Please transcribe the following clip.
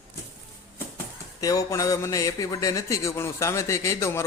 તેઓ પણ હવે મને હેપી બર્થડે નથી કહ્યું, પણ હું સામેથી કહી દઉં મારો.